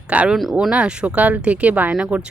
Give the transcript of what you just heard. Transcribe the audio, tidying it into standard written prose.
কারণ ও না সকাল থেকে বায়না করছে।